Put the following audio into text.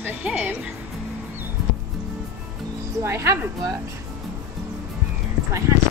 For him, who I haven't worked, my hat.